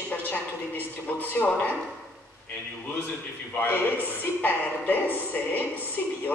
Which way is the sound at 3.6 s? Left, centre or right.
Left.